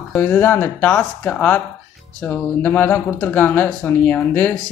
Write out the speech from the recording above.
So இதுதான் அந்த task app. So இந்த மாதிரி தான் கொடுத்துருக்காங்க. ஸோ நீங்கள் வந்து